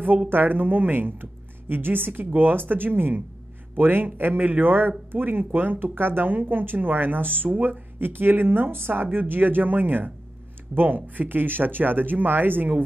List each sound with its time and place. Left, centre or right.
0.3 s a man's voice: right